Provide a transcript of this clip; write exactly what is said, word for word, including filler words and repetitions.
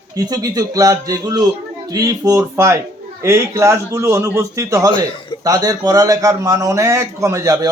কিছু কিছু ক্লাস যেগুলো three four five, এই ক্লাসগুলো অনুপস্থিত হলে তাদের পড়ালেখার মান অনেক কমে যাবে।